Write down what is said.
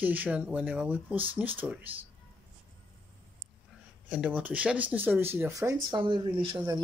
Whenever we post new stories. Endeavor to share these new stories with your friends, family, relations, and